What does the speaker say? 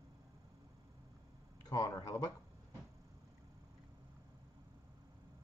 Connor Hellebuyck.